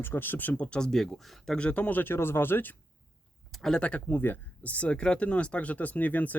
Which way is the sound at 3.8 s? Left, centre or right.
Left.